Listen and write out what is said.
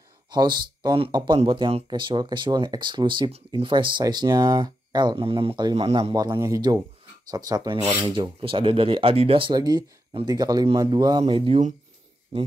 Houston Open buat yang casual-casual nih, eksklusif invest, size-nya L 66x56, warnanya hijau. Satu-satu ini warna hijau. Terus ada dari Adidas lagi 63x52 medium. Ini.